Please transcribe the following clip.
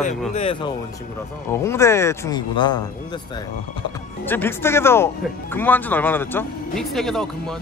홍대에서 온 친구라서. 홍대충이구나. 홍대 스타일. 지금 빅스택에서 근무한 지는 얼마나 됐죠? 빅스택에서 근무한